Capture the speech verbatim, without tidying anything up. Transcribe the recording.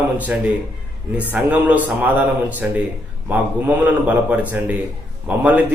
ఉంచండి. నీ సంఘంలో సమాధానం ఉంచండి. మా గుమ్మములను బలపరచండి. మమ్మల్ని.